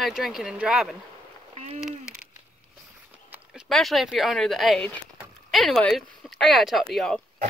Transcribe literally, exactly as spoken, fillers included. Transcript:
No drinking and driving. Mm. Especially if you're under the age. Anyways, I gotta talk to y'all.